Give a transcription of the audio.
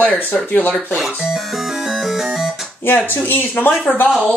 Player, start with your letter, please. Yeah, two E's, no money for vowels.